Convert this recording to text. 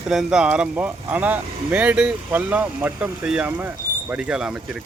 இதுலேருந்து தான் ஆரம்பம். ஆனால் மேடு பள்ளம் மட்டம் செய்யாமல் வடிகால் அமைச்சிருக்கு.